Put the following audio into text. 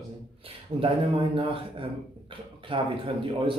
Und deiner Meinung nach, klar, wir können die